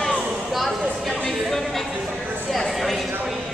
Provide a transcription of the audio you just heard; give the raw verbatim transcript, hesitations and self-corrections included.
Gotcha. Whoever makes it first. Yes.